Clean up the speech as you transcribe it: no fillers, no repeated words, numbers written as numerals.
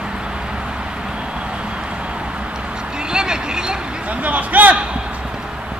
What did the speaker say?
Gerileme, gerileme. Sen de başkan.